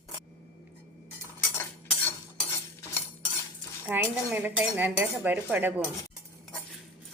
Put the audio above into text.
காய்ந்த மிளகாய் நன்றாக வறுபடவும்.